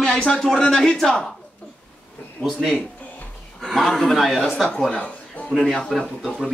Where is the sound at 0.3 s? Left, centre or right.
Centre.